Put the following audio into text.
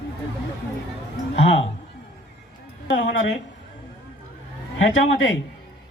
हा होणार आहे. ह्याच्यामध्ये.